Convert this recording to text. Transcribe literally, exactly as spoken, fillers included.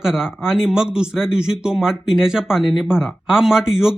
करा आणि मग दुसऱ्या दिवशी तो माठ पिण्याच्या पाण्याने भरा. हा माठ योग्य.